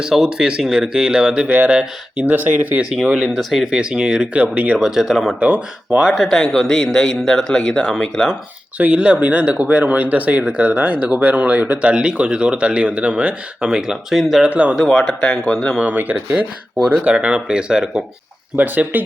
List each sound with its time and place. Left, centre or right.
0.0 s speech: centre
2.2 s speech: right
2.9 s speech: centre
4.8 s speech: centre
5.4 s speech: right
6.1 s speech: centre
8.8 s speech: right
13.9 s speech: centre
14.4 s speech: right
14.8 s speech: centre
15.9 s speech: right
17.0 s speech: right
18.5 s speech: right